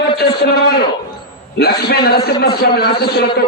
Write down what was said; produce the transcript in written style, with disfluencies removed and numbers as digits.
చేస్తున్న వారు లక్ష్మీ నరసింహస్వామి ఆశీస్సులతో.